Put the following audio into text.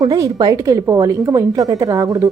ఇది బయటకు వెళ్ళిపోవాలి, ఇంకా మా ఇంట్లోకి అయితే రాకూడదు.